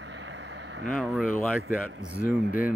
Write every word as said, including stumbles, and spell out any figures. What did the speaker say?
And I don't really like that zoomed in.